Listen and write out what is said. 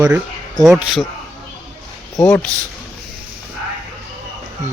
Oats oats.